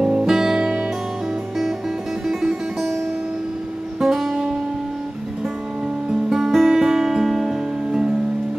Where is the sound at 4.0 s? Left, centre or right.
Centre.